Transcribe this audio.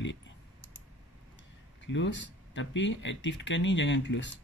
Close, tapi aktifkan ni jangan close.